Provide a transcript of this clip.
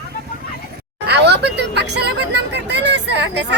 अहो, पण तुम्ही पक्षाला बदनाम करताय ना असं कसं?